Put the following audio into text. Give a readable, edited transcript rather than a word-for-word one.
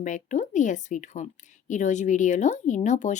Back to the sweet home. ఈరోజు వీడియోలో ఎన్నో పోషక